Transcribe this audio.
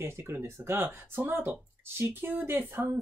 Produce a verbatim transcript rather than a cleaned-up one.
してくるんですが、その後、子宮で産